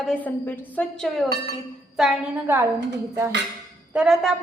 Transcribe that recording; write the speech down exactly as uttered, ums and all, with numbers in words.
बेसन पीठ स्वच्छ व्यवस्थित चाळणीनं गाळून घ्यायचं आहे. तर आता.